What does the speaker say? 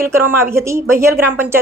કરવામાં આવી હતી. બહિયલ ગ્રામ પંચાયત.